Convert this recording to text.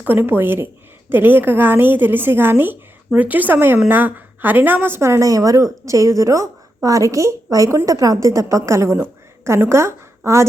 పోయిరి. తెలియక గాని తెలిసి గాని మృత్యు సమయమున హరినామ స్మరణ ఎవరు చేయుదురో వారికి వైకుంఠ ప్రాప్తి తప్పక కలుగును. కనుక ఆ.